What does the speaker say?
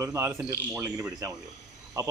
ഒരു 4 സെൻറ്റിമീറ്റർ മുകളിൽ ഇങ്ങനെ പിടിച്ചാൽ മതിയാവും. അപ്പോൾ